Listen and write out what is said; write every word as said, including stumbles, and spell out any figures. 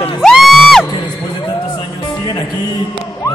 Que después de tantos años siguen aquí.